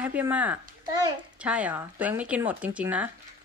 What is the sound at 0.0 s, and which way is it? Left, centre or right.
Speech, centre.